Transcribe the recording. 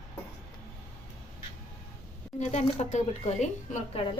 అయితే అన్ని పక్కకు పెట్టుకోవాలి ములక్కాడలు.